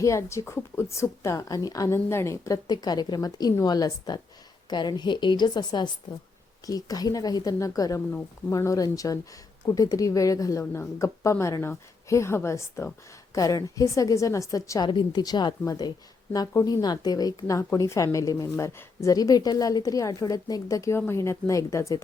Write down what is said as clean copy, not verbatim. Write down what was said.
ही आजी खूप उत्सुकता आणि आनंदाने प्रत्येक कार्यक्रमात इन्वॉल्व असतात, कारण हे एजच असं असतं की काही ना काही त्यांना करमणूक, मनोरंजन, कुठेतरी वेळ घालवणं, गप्पा मारणं हे हवं असतं. कारण हे सगळेजण असतात चार भिंतीच्या आतमध्ये, ना कोणी नातेवाईक ना कोणी फॅमिली मेंबर. जरी भेटायला आले तरी आठवड्यातनं एकदा किंवा महिन्यातनं एकदाच येतात.